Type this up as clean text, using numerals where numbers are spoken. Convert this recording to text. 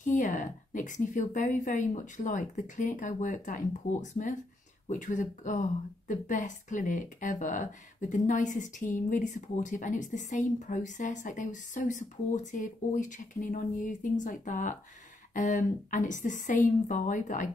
Here makes me feel very, very much like the clinic I worked at in Portsmouth, which was the best clinic ever, with the nicest team, really supportive, and it was the same process. Like, they were so supportive, always checking in on you, things like that. And it's the same vibe that I